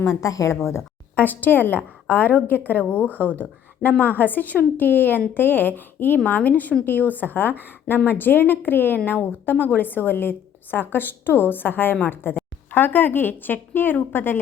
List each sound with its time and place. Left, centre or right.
0.0 s speech: left
0.6 s a woman's voice: left
1.1 s a woman's voice: left